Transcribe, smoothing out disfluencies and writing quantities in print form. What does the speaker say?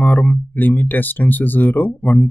മാറും? Limit x tends to 0 1.